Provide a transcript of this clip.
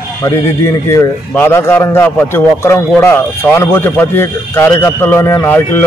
మరి ఇది దీనికి బాధాకరంగా ప్రతి ఒక్కరూ కూడా సానుభూతి ప్రతి కార్యకర్తలోనే నాయకుల్లో.